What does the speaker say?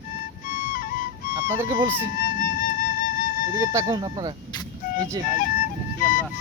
আপনাদেরকে বলছি, এদিকে তাকুন আপনারা। এই যে। আমরা।